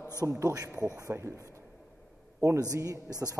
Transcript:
Zum Durchbruch verhilft. Ohne sie ist das